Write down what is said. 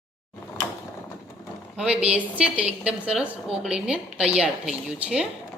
હવે બેઝ છે તે એકદમ સરસ ઓગળીને તૈયાર થઈ ગયું છે.